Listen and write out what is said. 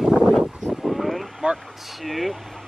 One, Mark two.